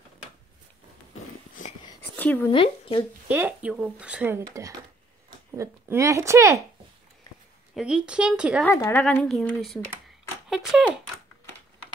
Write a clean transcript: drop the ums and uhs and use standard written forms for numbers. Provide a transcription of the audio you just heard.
스티브는 여기에 이거 부숴야겠다. 이거 해체! 여기 TNT가 날아가는 기능도 있습니다. 해체!